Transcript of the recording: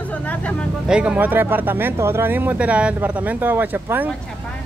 Ey, como otro departamento, otro venimos del departamento de Ahuachapán.